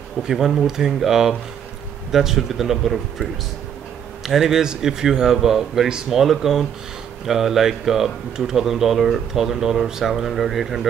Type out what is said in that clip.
Okay, one more thing, that should be the number of trades. Anyways, if you have a very small account, like $2,000, $1,000, 700, 800.